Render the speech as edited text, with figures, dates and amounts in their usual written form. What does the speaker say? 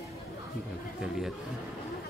Kalau kita lihat.